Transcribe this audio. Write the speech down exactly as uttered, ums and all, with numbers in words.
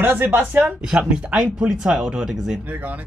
Oder Sebastian? Ich habe nicht ein Polizeiauto heute gesehen. Nee, gar nicht.